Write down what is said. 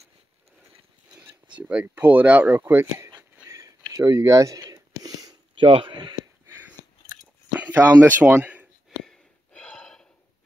See if I can pull it out real quick. Show you guys. So, found this one.